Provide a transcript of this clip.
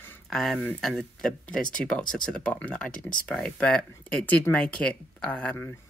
And there's two bolts at the bottom that I didn't spray, but it did make it.